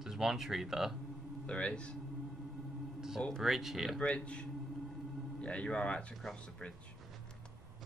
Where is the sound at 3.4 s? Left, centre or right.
Centre.